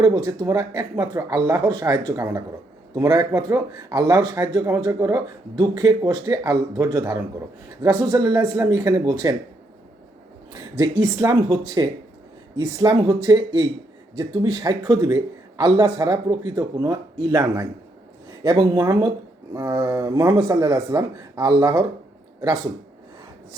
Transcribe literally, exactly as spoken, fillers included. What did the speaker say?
বলছে, তোমরা একমাত্র আল্লাহর সাহায্য কামনা করো, তোমরা একমাত্র আল্লাহর সাহায্য কামনা করো, দুঃখে কষ্টে আল ধৈর্য ধারণ করো। রাসুল সাল্লাহ ইসলাম এখানে বলছেন যে ইসলাম হচ্ছে ইসলাম হচ্ছে এই যে তুমি সাক্ষ্য দিবে আল্লাহ ছাড়া প্রকৃত কোনো ইলা নাই এবং মোহাম্মদ মোহাম্মদ সাল্লাহ সাল্লাম আল্লাহর রাসুল।